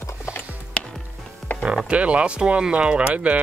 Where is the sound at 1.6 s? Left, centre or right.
Centre.